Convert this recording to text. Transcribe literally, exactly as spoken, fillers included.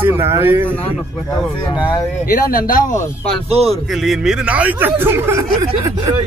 Nadie. Nada nos cuesta Casi nadie. Mira dónde andamos, pa'l sur. Qué lindo, miren, ay, madre.